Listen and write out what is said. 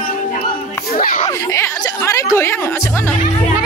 Aja mari goyang, aja ngono.